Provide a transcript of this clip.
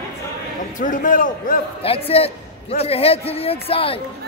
Come through the middle. Left. That's it. Get your head to the inside.